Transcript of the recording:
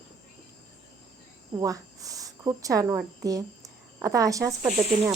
वा, खूप छान वाटते. आता अशाच पद्धतीने.